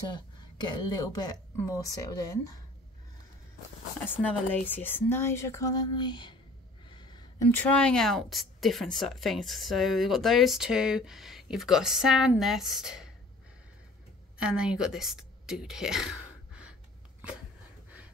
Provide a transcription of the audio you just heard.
To get a little bit more settled in. That's another Lasius niger colony. I'm trying out different things. So you've got those two, you've got a sand nest, and then you've got this dude here.